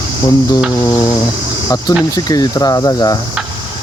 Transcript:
ಒಂದು 10 ನಿಮಿಷಕ್ಕೆ ಈ ಥರ ಆದಾಗ.